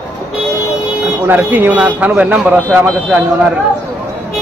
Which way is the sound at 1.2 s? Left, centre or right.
Right.